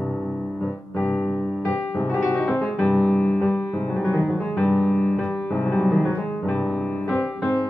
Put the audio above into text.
(no speech)